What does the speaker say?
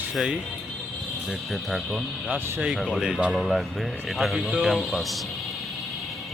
দেখতে থাকুন, রাজশাহী কলেজ ভালো লাগবে। এটা হলো ক্যাম্পাস।